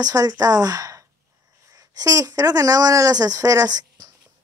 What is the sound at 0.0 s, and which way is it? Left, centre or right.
Speech, right.